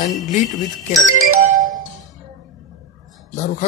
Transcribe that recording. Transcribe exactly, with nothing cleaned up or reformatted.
Handle it with care. દારૂ.